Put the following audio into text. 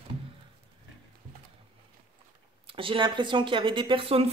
J'ai l'impression qu'il y avait des personnes